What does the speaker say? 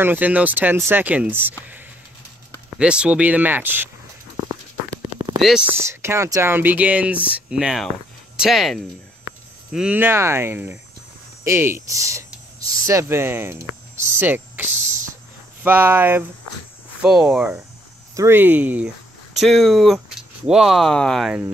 Within those 10 seconds. This will be the match. This countdown begins now. 10, 9, 8, 7, 6, 5, 4, 3, 2, 1.